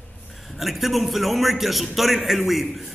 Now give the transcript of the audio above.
هنكتبهم في ال homework يا شطار الحلوين.